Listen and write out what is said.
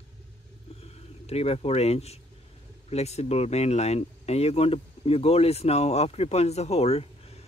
3 by 4 inch flexible main line, and your goal is now, after you punch the hole,